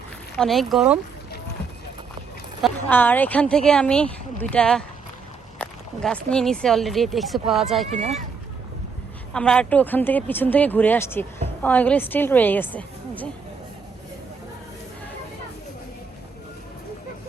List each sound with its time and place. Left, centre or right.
0.3 s speech: centre
2.6 s speech: centre
7.9 s speech: right
9.3 s speech: centre